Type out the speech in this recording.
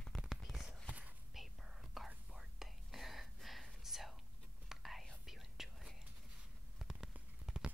piece of paper cardboard thing. So, I hope you enjoy.